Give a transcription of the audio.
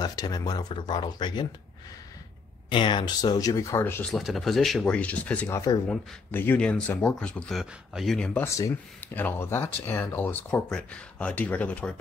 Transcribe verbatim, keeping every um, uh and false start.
Left him and went over to Ronald Reagan. And so Jimmy Carter's just left in a position where he's just pissing off everyone, the unions and workers with the uh, union busting and all of that, and all his corporate uh, deregulatory.